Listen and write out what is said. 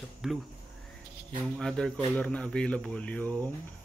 Blue. Yung other color na available, yung